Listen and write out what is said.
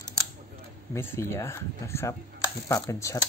ไม่เสียนะครับนี่ปรับเป็นชัด